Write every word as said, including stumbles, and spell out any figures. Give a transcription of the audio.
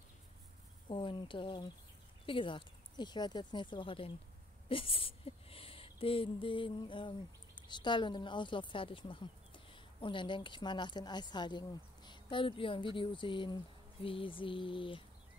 Und ähm, wie gesagt, ich werde jetzt nächste Woche den, den, den ähm, Stall und den Auslauf fertig machen. Und dann denke ich mal, nach den Eisheiligen werdet ihr ein Video sehen, wie sie